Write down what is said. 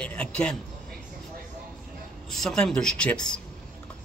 Again, sometimes there's chips.